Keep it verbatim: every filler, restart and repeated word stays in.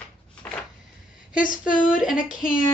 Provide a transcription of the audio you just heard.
His food in a can.